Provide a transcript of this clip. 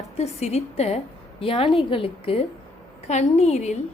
பார்த்து சிரித்த யானைகளுக்கு கண்ணீரில்.